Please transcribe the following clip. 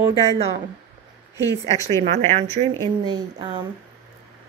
All day long. He's actually in my lounge room in the